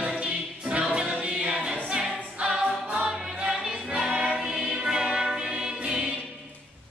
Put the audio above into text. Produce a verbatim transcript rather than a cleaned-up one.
Nobility and a sense of honor that is rare, rare indeed.